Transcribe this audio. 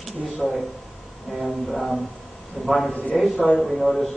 E site. And in binding to the A site, we notice